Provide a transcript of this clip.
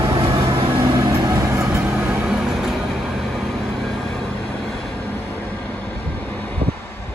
(no speech)